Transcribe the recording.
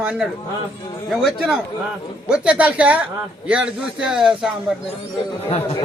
అన్నాడు. మేము వచ్చినాం. వచ్చే తలకే ఏడు చూస్తే సాంబార్.